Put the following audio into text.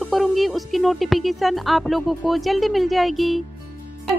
करूँगी उसकी नोटिफिकेशन आप लोगों को जल्दी मिल जाएगी।